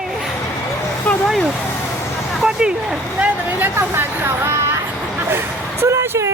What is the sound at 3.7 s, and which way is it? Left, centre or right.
Speech, right.